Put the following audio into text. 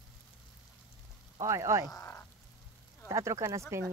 Olha, olha. Tá trocando as peninhas.